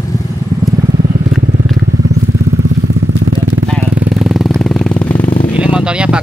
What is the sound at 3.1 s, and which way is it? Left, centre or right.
Vehicle, right.